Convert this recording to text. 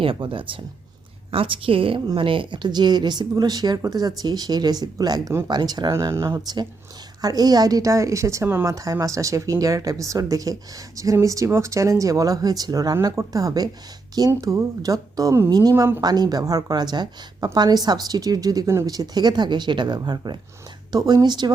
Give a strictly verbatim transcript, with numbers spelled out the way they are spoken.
নিরাপদে আছেন। আজকে মানে একটা যে রেসিপিগুলো শেয়ার করতে যাচ্ছি, সেই রেসিপিগুলো একদমই পানি ছাড়া রান্না হচ্ছে। আর এই আইডিয়াটা এসেছে আমার মাথায় মাস্টার শেফ ইন্ডিয়ার একটা এপিসোড দেখে, যেখানে মিস্ট্রি বক্স চ্যালেঞ্জে বলা হয়েছিল রান্না করতে হবে কিন্তু যত মিনিমাম পানি ব্যবহার করা যায় বা পানির সাবস্টিটিউট যদি কোনো কিছু থেকে থাকে সেটা ব্যবহার করে। তো ওই মিস্ট্রি।